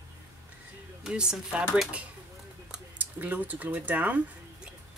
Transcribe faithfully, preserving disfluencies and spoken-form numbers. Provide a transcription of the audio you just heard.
Use some fabric glue to glue it down.